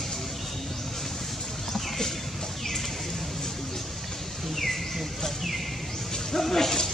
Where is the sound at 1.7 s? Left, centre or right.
Centre.